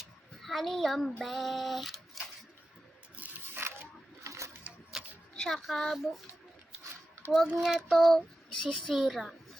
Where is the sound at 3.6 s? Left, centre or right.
Right.